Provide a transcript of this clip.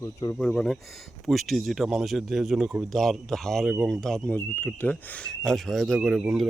প্রচুর পরিমাণে পুষ্টি, যেটা মানুষের দেহের জন্য খুব হাড় এবং দাঁত মজবুত করতে সহায়তা করে বন্ধুরা।